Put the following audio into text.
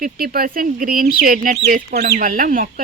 50% green shade net వేసుకోవడం వల్ల మొక్కలు.